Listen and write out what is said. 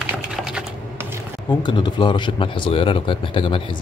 ممكن نضيف لها رشة ملح صغيرة لو كانت محتاجة ملح.